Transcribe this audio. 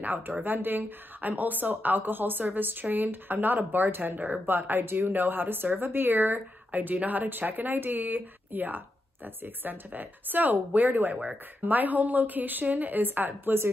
Outdoor vending. I'm also alcohol service trained. I'm not a bartender, but I do know how to serve a beer. I do know how to check an ID. Yeah, that's the extent of it. So where do I work? My home location is at Blizzard.